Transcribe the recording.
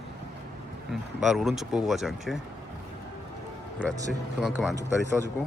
말 오른쪽 보고 가지 않게. 그렇지. 그만큼 안쪽 다리 써주고.